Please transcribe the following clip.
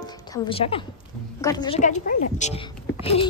Então eu vou jogar. Agora eu vou jogar de verdade.